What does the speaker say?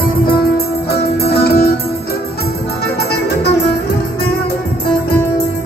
(no speech)